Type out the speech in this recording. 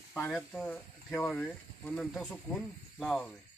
पाण्यात ठेवावे व नंतर सुकवून लावावे.